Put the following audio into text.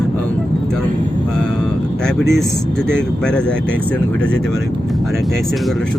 কারণ ডায়াবেটিস যদি বাইরে যায়, একটা অ্যাক্সিডেন্ট ঘটে যেতে পারে। আর একটা অ্যাক্সিডেন্ট ঘটলে।